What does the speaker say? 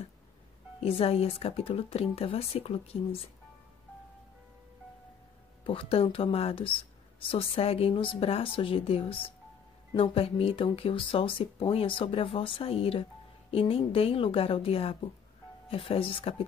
Isaías capítulo 30, versículo 15. Portanto, amados, sosseguem nos braços de Deus. Não permitam que o sol se ponha sobre a vossa ira e nem deem lugar ao diabo. Efésios capítulo